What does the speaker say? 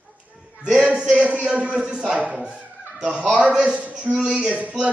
Then saith he unto his disciples, The harvest truly is plentiful.